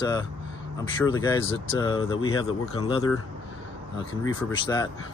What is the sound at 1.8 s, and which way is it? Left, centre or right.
Speech, centre.